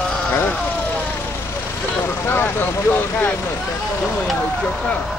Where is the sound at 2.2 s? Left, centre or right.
Left.